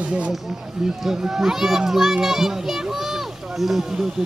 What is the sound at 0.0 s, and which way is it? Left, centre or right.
Speech, right.